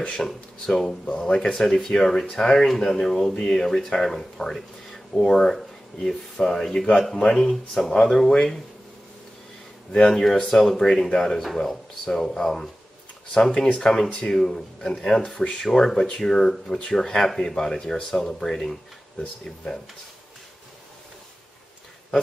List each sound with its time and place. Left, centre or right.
0.0 s speech: centre
1.0 s speech: centre
7.4 s speech: centre
7.9 s speech: centre
9.9 s speech: centre